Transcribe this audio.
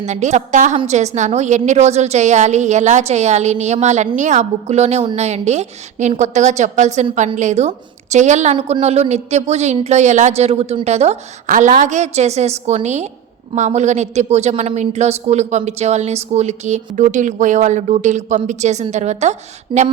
సప్తాహం చేసినాను. ఎన్ని రోజులు చేయాలి, ఎలా చేయాలి, నియమాలన్నీ ఆ బుక్లోనే ఉన్నాయండి. నేను కొత్తగా చెప్పాల్సిన పని లేదు. చేయాలనుకున్న వాళ్ళు నిత్య పూజ ఇంట్లో ఎలా జరుగుతుంటుందో అలాగే చేసేసుకొని, మామూలుగా నిత్య పూజ మనం ఇంట్లో స్కూల్కి పంపించే వాళ్ళని స్కూల్కి, డ్యూటీలకు పోయే వాళ్ళు డ్యూటీలకు పంపించేసిన తర్వాత.